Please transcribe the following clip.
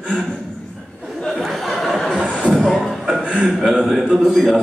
No, je to dobrý, já.